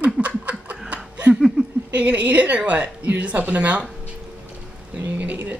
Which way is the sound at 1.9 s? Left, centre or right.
Right.